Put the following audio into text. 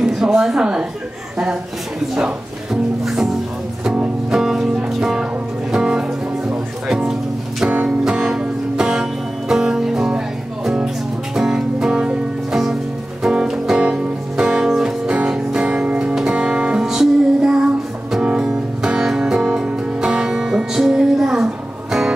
我要唱了，来了。不知道。我知道，我知道。